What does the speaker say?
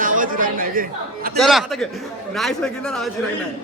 चला. नाही सांगितलं, नाव चिराग नाही.